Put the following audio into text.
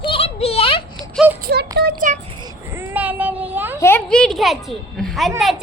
हे बिया हे छोटूच्या मैंने लिया. हे बीट घ्यायची आणि त्याच्या.